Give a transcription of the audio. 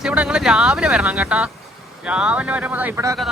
ഇവിടെ നിങ്ങൾ രാവിലെ വരണം കേട്ടാ. രാവിലെ വരുമ്പോൾ ഇവിടെ ഒക്കെ.